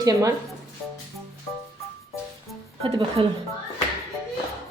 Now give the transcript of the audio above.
Kemal. Hadi bakalım.